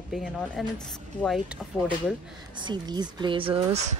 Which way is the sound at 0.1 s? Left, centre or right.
Centre.